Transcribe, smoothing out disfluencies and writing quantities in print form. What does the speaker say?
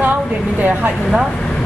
Au de mite haʻina.